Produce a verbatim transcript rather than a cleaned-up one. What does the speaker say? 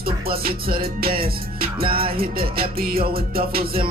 The bust it to the dance. Now I hit the F B O with duffels in my.